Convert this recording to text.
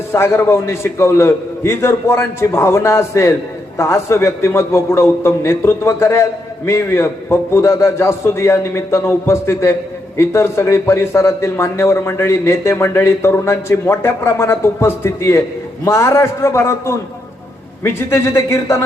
सागर भाऊंनी शिकवलं. ही जर पोरांची भावना असेल तर असं व्यक्तिमत्व पुढे उत्तम नेतृत्व करेल. मी पप्पू दादा जासूद या निमित्तानं उपस्थित आहे. इतर सगळी परिसरातील मान्यवर मंडळी, नेते मंडळी, तरुणांची मोठ्या प्रमाणात उपस्थिती आहे. महाराष्ट्रभरातून मी जिथे जिथे कीर्तन.